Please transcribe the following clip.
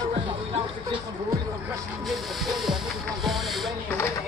We out to get some burritos, I'm rushing you niggas a failure. Niggas gon' go on and ready and ready.